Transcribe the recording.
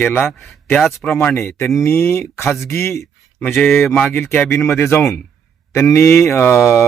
केला. त्याचप्रमाणे त्यांनी खाजगी म्हणजे मागील कॅबिनमध्ये जाऊन त्यांनी